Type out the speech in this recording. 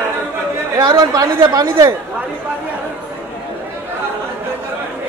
ए अरुण, पानी दे, पानी दे।